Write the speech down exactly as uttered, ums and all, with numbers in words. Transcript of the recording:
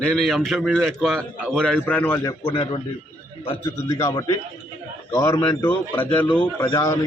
నేను ఈ అంశం మీద ఎక్కువ ఎవరి అభిప్రాయాన్ని వాళ్ళు చెప్పుకునేటువంటి పరిస్థితి ఉంది కాబట్టి గవర్నమెంటు, ప్రజలు, ప్రజాని.